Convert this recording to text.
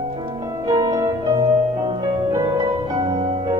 (no speech)